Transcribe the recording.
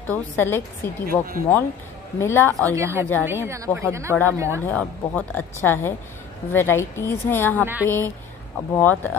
तो select city walk mall मिला और यहाँ जा रहे हैं। बहुत बड़ा मॉल है और बहुत अच्छा है, वैरायटीज़ हैं यहाँ पे बहुत।